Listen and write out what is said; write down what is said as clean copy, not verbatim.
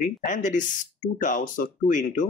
and that is 2 tau, so 2 into